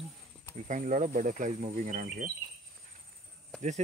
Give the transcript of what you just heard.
You'll find a lot of butterflies moving around here. This